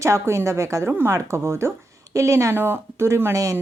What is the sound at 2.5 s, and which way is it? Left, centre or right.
A woman's voice, right.